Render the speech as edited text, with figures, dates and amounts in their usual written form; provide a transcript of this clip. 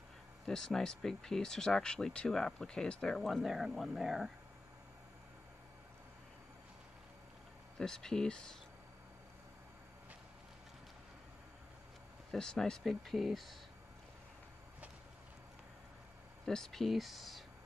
This nice big piece. There's actually two appliques there, one there and one there. This piece. This nice big piece. This piece.